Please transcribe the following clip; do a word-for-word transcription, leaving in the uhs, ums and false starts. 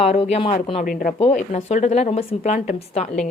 ஆரோக்கியமாக இருக்கணும் அப்படின்றப்போ இப்போ நான் சொல்கிறதுலாம் ரொம்ப சிம்பிளான டிப்ஸ் தான் இல்லைங்களா?